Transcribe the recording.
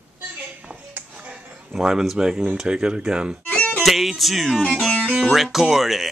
Wyman's making him take it again. Day 2, recording.